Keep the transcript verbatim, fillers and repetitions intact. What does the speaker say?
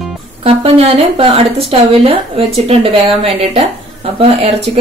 കപ്പ ഞാൻ ഇപ്പൊ അടുത്ത സ്റ്റവില് വെച്ചിട്ടുണ്ട് വേകാൻ വേണ്ടിയിട്ട്. അപ്പൊ ഇറച്ചിക്കറി.